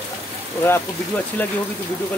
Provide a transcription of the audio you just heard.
अगर आपको वीडियो अच्छी लगी होगी तो वीडियो को।